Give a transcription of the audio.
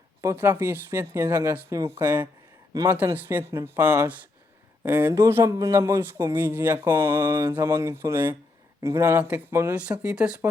Potrafi świetnie zagrać piłkę, ma ten świetny pas, dużo na boisku widzi jako zawodnik, który gra na tych pozycjach i też.